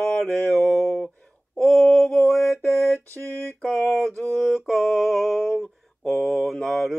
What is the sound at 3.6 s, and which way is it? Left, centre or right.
Speech, centre.